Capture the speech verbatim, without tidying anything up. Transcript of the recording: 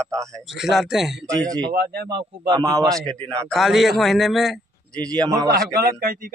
आता है। खिलाते हैं? जी जी, अमावस के दिन आता। खाली एक महीने में? जी जी, अमावस के दिन।